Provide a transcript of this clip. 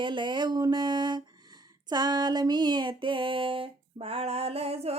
ऊन, चाल मी येते बाळाला.